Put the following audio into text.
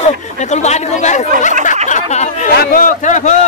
Nakulbaan ko ba? Tabok, tabok.